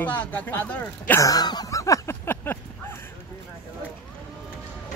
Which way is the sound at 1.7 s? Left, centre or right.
Left.